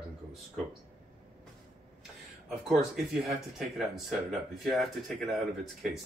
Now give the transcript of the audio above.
and Go scope. Of course, if you have to take it out and set it up, if you have to take it out of its case.